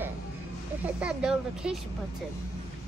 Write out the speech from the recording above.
And hit that notification button.